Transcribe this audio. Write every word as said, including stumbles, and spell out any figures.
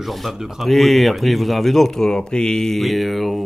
Genre bave de crapaud. Après, après, vous en avez d'autres. Après, Oui. euh,